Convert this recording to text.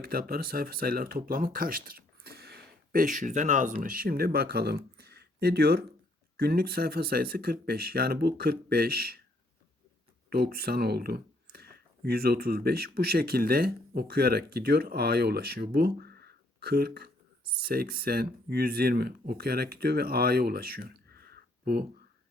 Kitapları sayfa sayıları toplamı kaçtır? 500'den azmış. Şimdi bakalım. Ne diyor? Günlük sayfa sayısı 45. Yani bu 45 90 oldu. 135 bu şekilde okuyarak gidiyor. A'ya ulaşıyor. Bu 40, 80, 120 okuyarak gidiyor ve A'ya ulaşıyor. Bu.